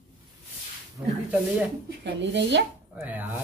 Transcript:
रोटी चल रही है। चल ही रही है। अरे यार।